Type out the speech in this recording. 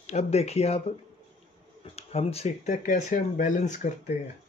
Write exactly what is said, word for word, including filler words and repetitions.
अब देखिए आप, हम सीखते हैं कैसे हम बैलेंस करते हैं।